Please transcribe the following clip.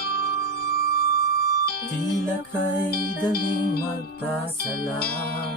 Tila kay daling magpasalamat.